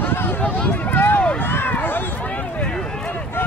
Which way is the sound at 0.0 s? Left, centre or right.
Left.